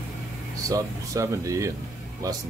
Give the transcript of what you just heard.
Sub 70 in less than